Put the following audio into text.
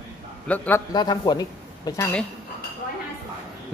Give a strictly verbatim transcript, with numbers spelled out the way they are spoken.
แล้วแล้วแล้วทั้งขวดนี้ไปชั่งนี้ ร้อยห้าสิบ